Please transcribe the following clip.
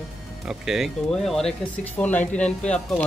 Okay. तो वो है। और एक है 6499 पे आपका।